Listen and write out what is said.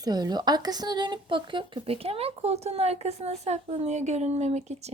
Söylüyor. Arkasına dönüp bakıyor. Köpek hemen koltuğun arkasına saklanıyor görünmemek için.